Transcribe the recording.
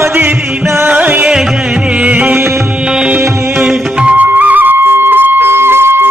விநாயகனே.